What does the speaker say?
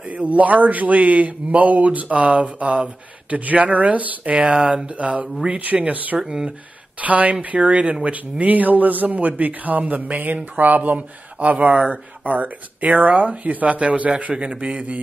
Largely modes of degeneracy and reaching a certain time period in which nihilism would become the main problem of our era. He thought that was actually going to be the